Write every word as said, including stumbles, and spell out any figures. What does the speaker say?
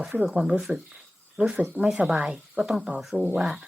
สู้กับความรู้สึก รู้สึกไม่สบายก็ต้องต่อสู้ว่า